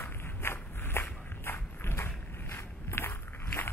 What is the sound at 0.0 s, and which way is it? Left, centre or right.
Walk, left.